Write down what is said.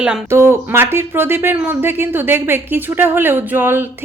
তো মাটির প্রদীপের মধ্যে কিন্তু দেখবে কিছুটা হলেও জল।